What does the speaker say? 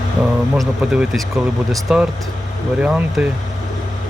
Можна подивитись, коли буде старт, варіанти.